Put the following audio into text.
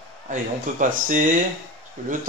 Allez, on peut passer. Le temps.